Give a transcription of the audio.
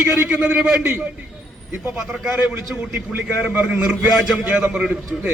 ന്യായീകരിക്കുന്നതിന് വേണ്ടി ഇപ്പൊ പത്രക്കാരെ വിളിച്ചുകൂട്ടി പുള്ളിക്കാരൻ പറഞ്ഞു നിർവ്യാജം ഖേദം പ്രകടിപ്പിച്ചു അല്ലേ?